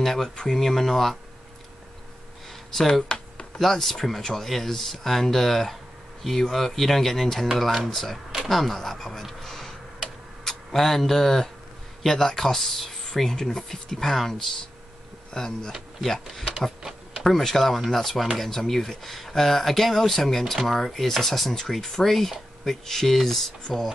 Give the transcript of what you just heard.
Network Premium and all that. So that's pretty much all it is, and you don't get Nintendoland, so I'm not that bothered. And yeah, that costs £350, and yeah, I've pretty much got that one, and that's why I'm getting some with it. A game also I'm getting tomorrow is Assassin's Creed 3, which is for